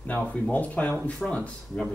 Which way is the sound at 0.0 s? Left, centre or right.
Left.